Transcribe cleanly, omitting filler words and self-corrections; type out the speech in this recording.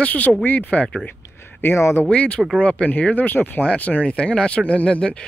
This was a weed factory. You know, the weeds would grow up in here. There was no plants or anything. And I certainly, and then